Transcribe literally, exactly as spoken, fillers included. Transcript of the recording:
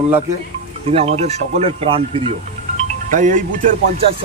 মোল্লাকে, তিনি আমাদের সকলের প্রাণ প্রিয়। তাই এই বুথের পঞ্চায়েত।